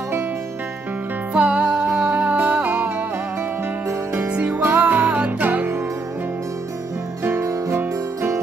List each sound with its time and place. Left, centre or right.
1.3 s music: centre
4.3 s music: centre
7.2 s music: right